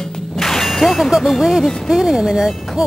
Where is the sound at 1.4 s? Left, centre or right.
Centre.